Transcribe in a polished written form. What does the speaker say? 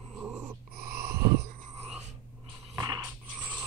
(no speech)